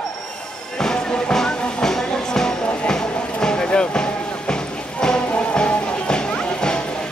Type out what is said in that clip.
गजब।